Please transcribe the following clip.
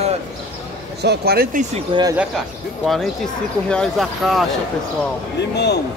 Só R$ 45 a caixa, viu? R$ 45 a caixa, pessoal. Limão.